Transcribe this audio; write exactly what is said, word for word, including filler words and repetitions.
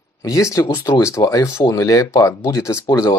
Если устройство iPhone или iPad будет использоваться